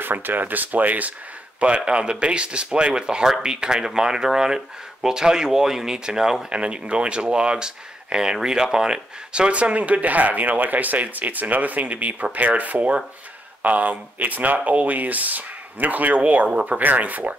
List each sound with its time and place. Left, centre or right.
0.0 s speech: right
1.8 s speech: right
6.5 s speech: right